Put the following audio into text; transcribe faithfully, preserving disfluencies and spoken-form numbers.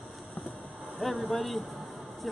Hey everybody.